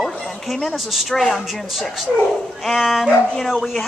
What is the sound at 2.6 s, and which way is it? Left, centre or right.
Speech, centre.